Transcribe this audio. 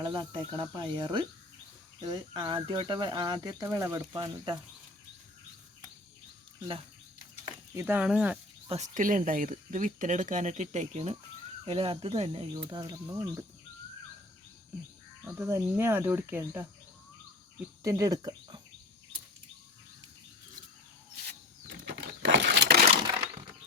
നമ്മൾ നട്ടേക്കണ പയറ് ഇത് ആദ്യത്തെ വിളവെടുപ്പാണ് കേട്ടോ. അല്ല, ഇതാണ് ഫസ്റ്റിലുണ്ടായത്. ഇത് വിത്തിനെടുക്കാനായിട്ട് ഇട്ടേക്കാണ്. അതിൽ അത് തന്നെ, അയ്യോ തളർന്നുണ്ട്. അത് തന്നെ ആദ്യം എടുക്കേണ്ട, വിത്തിന്റെ എടുക്കുക.